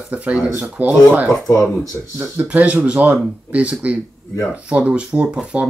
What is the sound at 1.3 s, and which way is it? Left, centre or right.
Speech, left.